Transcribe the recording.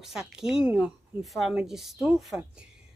Saquinho em forma de estufa.